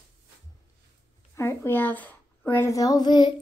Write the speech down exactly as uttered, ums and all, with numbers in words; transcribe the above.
All right, we have red velvet.